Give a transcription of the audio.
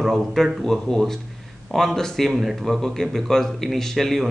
Router to a host on the same network. Okay, because initially